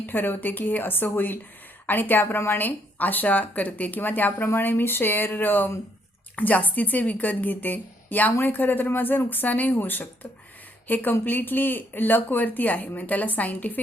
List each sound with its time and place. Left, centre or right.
0.0 s a woman's voice: left
4.3 s a woman's voice: left